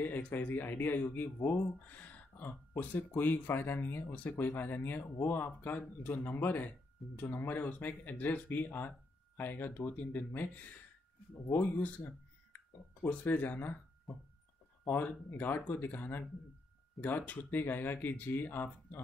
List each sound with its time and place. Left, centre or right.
0.0 s speech: left
11.7 s speech: left
14.9 s speech: left